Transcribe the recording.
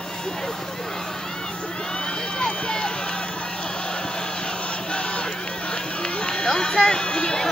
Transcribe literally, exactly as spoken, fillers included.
Don't start.